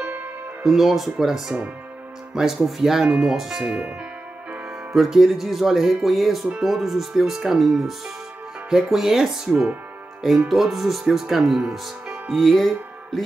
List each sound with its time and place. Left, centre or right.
0.1 s music: right
0.7 s speech: centre
4.9 s speech: centre
12.3 s speech: centre